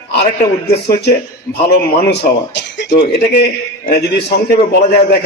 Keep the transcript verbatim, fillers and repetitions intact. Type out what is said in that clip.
আর একটা উদ্দেশ্য হচ্ছে ভালো মানুষ হওয়া। তো এটাকে যদি সংক্ষেপে বলা যায়, দেখা।